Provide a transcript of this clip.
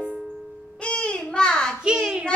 Imagina.